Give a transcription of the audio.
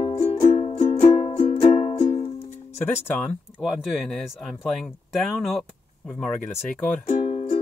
So this time, what I'm doing is I'm playing down up with my regular C chord.